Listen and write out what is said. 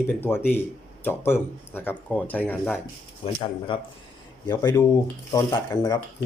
เป็นตัวที่เจาะเพิ่มนะครับ ก็ใช้งานได้เหมือนกันนะครับ เดี๋ยวไปดูตอนตัดกันนะครับ